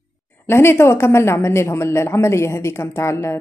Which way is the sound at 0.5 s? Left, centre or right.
Left.